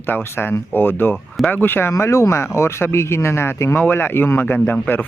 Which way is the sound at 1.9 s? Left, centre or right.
Left.